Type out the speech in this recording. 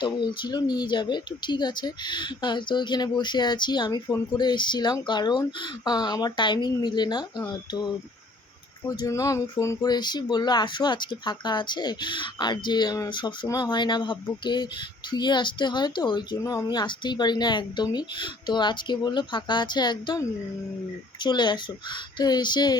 তো বলছিল নিয়ে যাবে, তো ঠিক আছে। তো এখানে বসে আছি, আমি ফোন করে এসেছিলাম কারণ আমার টাইমিং মিলে না, তো ওই জন্য আমি ফোন করে এসেছি। বললো আসো আজকে ফাঁকা আছে, আর যে সবসময় হয় না, ভাব্যকে থুয়ে আসতে হয়, তো ওই জন্য আমি আসতেই পারি না একদমই। তো আজকে বললো ফাঁকা আছে একদম, চলে আসো। তো এসে।